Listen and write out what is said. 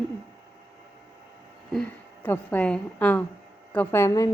กาแฟ อ้าว กาแฟไม่